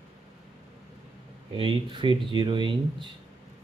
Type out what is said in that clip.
8 feet 0 inch.